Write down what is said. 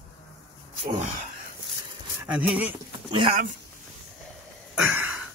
And here we have